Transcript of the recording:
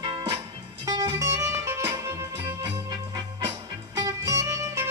(no speech)